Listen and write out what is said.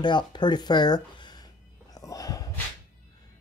Out pretty fair.